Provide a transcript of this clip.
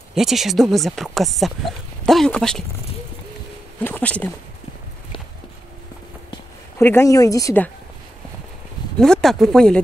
Я тебя сейчас дома запру, коза. Давай, ну-ка пошли. А ну-ка пошли домой. Хулиганье, иди сюда. Ну вот так, вы поняли.